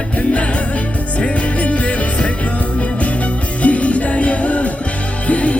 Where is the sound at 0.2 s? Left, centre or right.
Left.